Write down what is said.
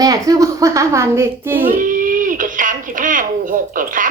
ม่คือบอกว่าบ้านเลขที่ อุ้ยก็35หมู่6กับ